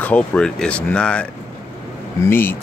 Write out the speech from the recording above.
Culprit is not meat.